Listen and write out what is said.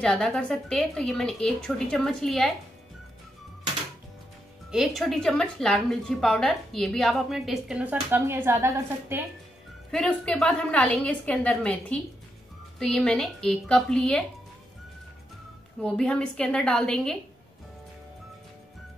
ज़्यादा कर सकते हैं। तो ये मैंने 1 छोटी चम्मच लिया है। 1 छोटी चम्मच लाल मिर्ची पाउडर, ये भी आप अपने टेस्ट के अनुसार कम या ज़्यादा कर सकते हैं। फिर उसके बाद हम डालेंगे इसके अंदर मेथी, तो ये मैंने 1 कप ली है, वो भी हम इसके अंदर डाल देंगे।